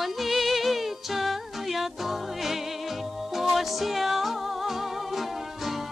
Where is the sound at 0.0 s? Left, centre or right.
Centre.